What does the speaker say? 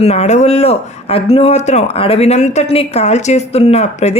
అడవుల్లో అగ్నిహోత్రం అడవినంతటినీ కాల్చేస్తున్న.